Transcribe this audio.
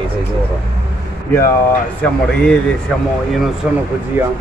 Io siamo reali, io non sono così.